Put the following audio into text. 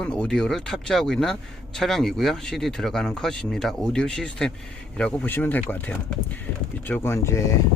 오디오를 탑재하고 있는 차량이고요. CD 들어가는 컷입니다. 오디오 시스템이라고 보시면 될 것 같아요. 이쪽은 이제